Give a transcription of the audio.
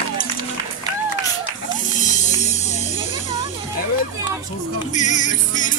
Evet.